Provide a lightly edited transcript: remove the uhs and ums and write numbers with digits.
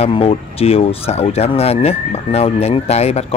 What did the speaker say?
1.600.000 nhé. Bác nào nhanh tay bắt.